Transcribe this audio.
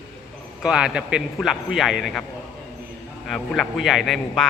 ก็อาจจะเป็นผู้หลักผู้ใหญ่นะครับ ผู้หลักผู้ใหญ่ในหมู่บ้าน